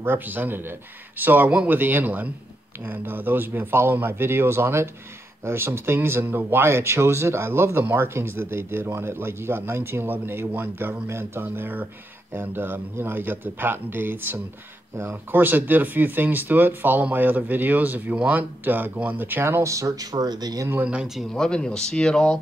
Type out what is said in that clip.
Represented it. So I went with the Inland, and those who've been following my videos on it, there's some things and why I chose it. I love the markings that they did on it. Like you got 1911 A1 government on there, and you know, you got the patent dates, and you know, of course I did a few things to it. Follow my other videos if you want. Go on the channel, search for the Inland 1911, you'll see it all.